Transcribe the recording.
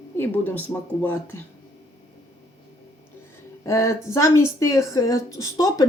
І будемо смакувати. Замість тих стопи.